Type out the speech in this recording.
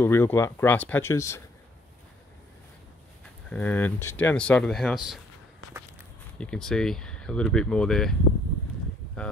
Real grass patches. And down the side of the house, you can see a little bit more there.